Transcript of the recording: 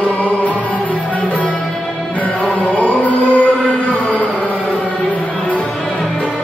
Ne olur.